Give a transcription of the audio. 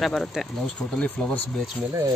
ಬರುತ್ತೆ. Blouse totally flowers base ಮೇಲೆ.